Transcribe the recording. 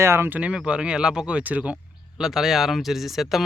ஆரம்பிச்சோன்னே பாருங்கள், எல்லா பக்கம் வச்சுருக்கோம். எல்லாம் தலைய ஆரம்பிச்சிருச்சு. செத்த.